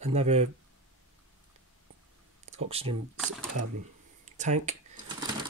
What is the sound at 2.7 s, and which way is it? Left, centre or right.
Speech, centre.